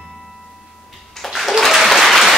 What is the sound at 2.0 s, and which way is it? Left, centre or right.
Applause, centre.